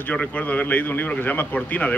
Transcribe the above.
Yo recuerdo haber leído un libro que se llama Cortina de